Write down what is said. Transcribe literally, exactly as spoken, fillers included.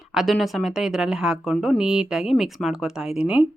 ಅದನ್ನು ಸಮೇತ ಇದರಲ್ಲಿ ಹಾಕ್ಕೊಂಡು ನೀಟಾಗಿ ಮಿಕ್ಸ್ ಮಾಡ್ಕೋತಾ ಇದ್ದೀನಿ.